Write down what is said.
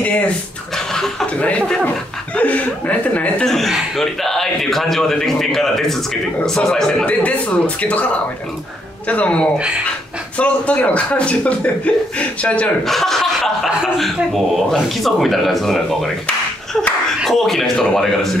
ですとかって何言ってんの、何言ってんの、何言ってんの。乗りたいっていう感情が出てきてからですつけて相殺してんな。でですをつけとかなみたいな。ちょっともうその時の感情でしゃれちゃうよ。もうわかる、貴族みたいな感じするのか分からんけど、高貴な人の笑い方してる。